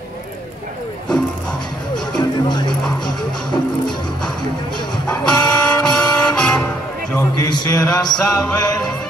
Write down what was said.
Yo quisiera saber.